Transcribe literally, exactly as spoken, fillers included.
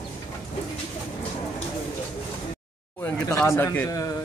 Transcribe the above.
Yang kita kehendaki.